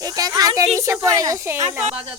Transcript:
এটা খাটের নিচে পড়ে গেছে। বাজার।